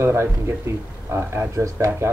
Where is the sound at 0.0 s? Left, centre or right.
Right.